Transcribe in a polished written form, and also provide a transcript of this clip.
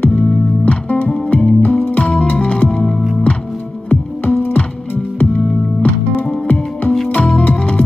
(no speech)